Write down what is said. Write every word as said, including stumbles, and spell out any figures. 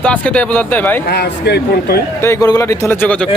তো আজকে তো এ পর্যন্তই ভাই। হ্যাঁ, আজকে এই পর্যন্তই। তো এই গরুগুলো নিতে হলে যোগাযোগ।